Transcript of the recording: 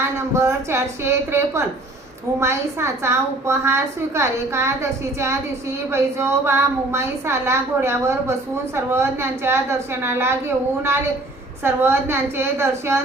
Number 453. उमाईसाचा उपहार स्वीकार. एकादशीच्या दिवशी बैजोबा उमाईसाला घोड्यावर बसवून सर्वज्ञांच्या दर्शनाला घेऊन आले. सर्वज्ञांचे दर्शन.